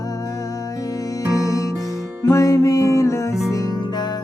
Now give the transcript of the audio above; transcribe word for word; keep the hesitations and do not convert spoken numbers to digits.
ไม่มีเลยสิ่งใด